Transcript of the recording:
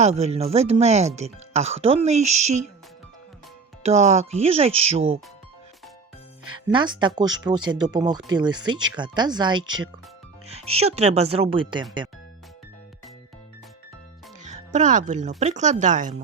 Правильно, ведмедик. А хто нижчий? Так, їжачок. Нас також просять допомогти лисичка та зайчик. Що треба зробити? Правильно, прикладаємо.